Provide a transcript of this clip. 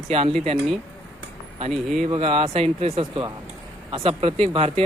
आणली त्यांनी. आणि हे बघा, असा इंटरेस्ट असतो हा असा प्रत्येक भारतीय.